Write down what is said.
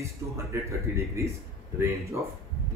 To 130 degrees range of.